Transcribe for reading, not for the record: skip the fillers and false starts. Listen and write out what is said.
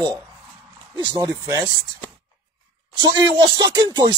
He's not the first. So he was talking to his